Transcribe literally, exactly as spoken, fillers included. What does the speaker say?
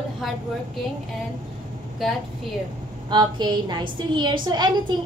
Hardworking, and God fear. Okay, nice to hear. So anything